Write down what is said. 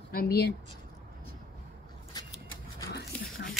También.